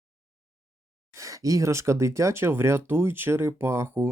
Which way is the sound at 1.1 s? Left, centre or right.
Right.